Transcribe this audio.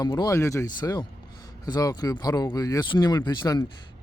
알려져 있어요. 그래서 바로 그 예수님을 배신한